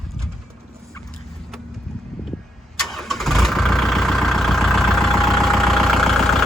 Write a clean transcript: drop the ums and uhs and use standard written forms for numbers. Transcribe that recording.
(no speech)